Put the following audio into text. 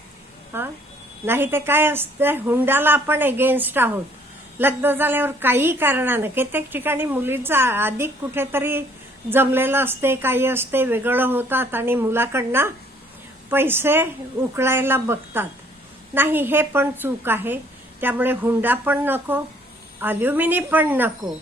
हां, नाही ते काय असतं, हुंडाला आपण एगेन्स्ट आहोत. लग्न झाल्यावर काही कारणानं कित्येक ठिकाणी मुलींचा अधिक कुठेतरी जमलेलं असते, काही असते, वेगळं होतात आणि मुलाकडनं पैसे उकळायला बघतात. नाही, हे पण चूक आहे. त्यामुळे हुंडा पण नको, अल्युमिनी पण नको.